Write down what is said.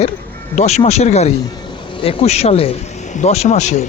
10 মাসের গাড়ি, 21 সালের 10 মাসের।